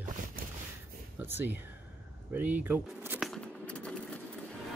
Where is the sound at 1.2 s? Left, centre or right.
Centre.